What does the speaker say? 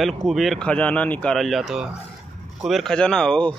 कुबेर खजाना निकारल जात हो, कुबेर खजाना हो।